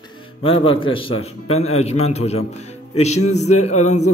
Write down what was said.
Merhaba arkadaşlar, ben Ercüment Hocam. Eşinizle aranızda